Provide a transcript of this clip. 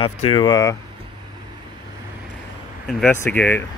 Have to investigate.